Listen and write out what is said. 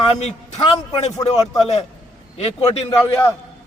आमी ठामपणे फुडें व्हरतले. एकवटीन रावया.